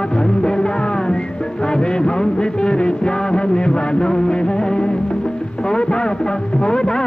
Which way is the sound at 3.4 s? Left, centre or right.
Left.